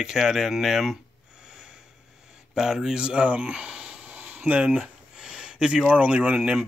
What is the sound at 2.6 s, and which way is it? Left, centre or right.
Speech, centre.